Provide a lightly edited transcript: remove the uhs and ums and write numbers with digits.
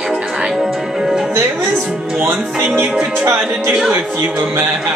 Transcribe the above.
Can I? There is one thing you could try to do if you were mad.